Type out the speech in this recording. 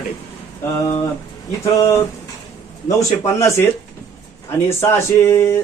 इथं 950 आहेत आणि 600.